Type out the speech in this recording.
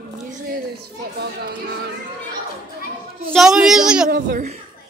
Usually there's football going on. So here's like a brother.